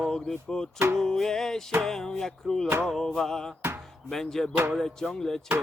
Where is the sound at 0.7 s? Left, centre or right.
Right.